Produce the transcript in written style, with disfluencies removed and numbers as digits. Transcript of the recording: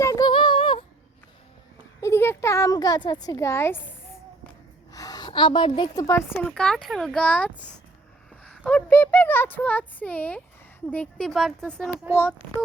এদিকে একটা আম গাছ আছে গাইস, আবার দেখতে পাচ্ছেন কাঁঠাল গাছ, আবার পেঁপে গাছও আছে। দেখতে পারতেছেন কত।